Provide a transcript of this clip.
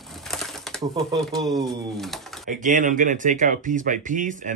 Whoa. Again, I'm gonna take out piece by piece and